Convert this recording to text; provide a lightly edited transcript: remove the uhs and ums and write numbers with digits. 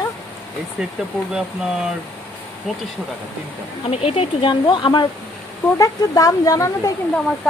এই সেটটা পড়বে আপনার 2500 টাকা তিনটা। আমি এটা একটু জানবো, আমার প্রোডাক্টের দাম জানানোটাই কিন্তু আমার।